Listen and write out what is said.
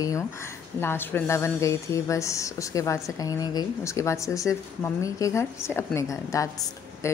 हूँ। लास्ट वृंदावन गई थी बस, उसके बाद से कहीं नहीं गई। उसके बाद से सिर्फ मम्मी के घर से अपने घर, दैट्स.